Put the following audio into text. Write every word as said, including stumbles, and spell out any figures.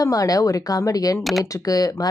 ஒரு காமெடியன் நேற்றுக்கு.